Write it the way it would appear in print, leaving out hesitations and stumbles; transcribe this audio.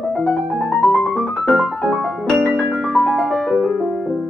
(no speech)